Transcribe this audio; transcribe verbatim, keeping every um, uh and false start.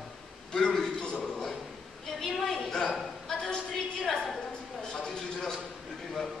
Брюлики кто забрал, а? Любимый? Да. А ты уж третий раз об этом спрашиваешь. А ты третий раз, любимая,